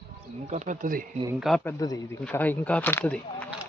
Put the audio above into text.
ఇంకా పెద్దది, ఇది ఇంకా పెద్దది, ఇది ఇంకా ఇంకా పెద్దది.